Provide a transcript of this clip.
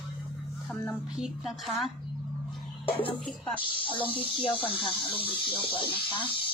ทำน้ำพริกนะคะ ทำน้ำพริกปลาเอาลงไปเจียวก่อนค่ะเอาลงไปเจียวก่อนนะคะ